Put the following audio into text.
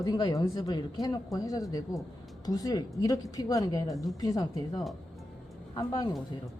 어딘가 연습을 이렇게 해놓고 하셔도 되고, 붓을 이렇게 피고 하는 게 아니라 눕힌 상태에서 한 방에 오세요. 이렇게.